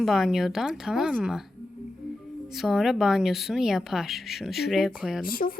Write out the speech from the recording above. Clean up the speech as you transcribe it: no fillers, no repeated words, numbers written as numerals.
Banyodan, tamam mı? Sonra banyosunu yapar. Şunu şuraya koyalım.